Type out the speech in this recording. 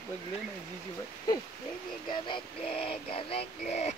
Bak lena jiji bak. Köpekle, köpekle.